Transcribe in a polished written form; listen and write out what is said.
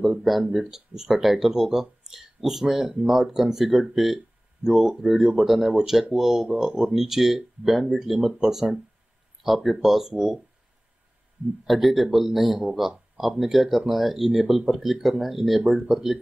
Bandwidth उसका title होगा, उसमें not configured पे जो रेडियो बटन है वो चेक हुआ होगा और नीचे bandwidth limit percent आपके पास वो एडिटेबल नहीं होगा। आपने क्या करना है, इनेबल पर क्लिक करना है, इनेबल्ड पर क्लिक।